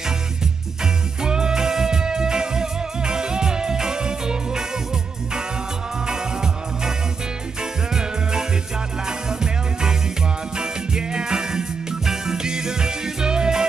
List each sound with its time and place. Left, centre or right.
1.2 s music: centre
6.0 s music: centre
7.9 s music: centre